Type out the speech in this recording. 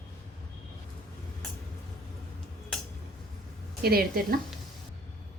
இதை எடுத்துடலாம்.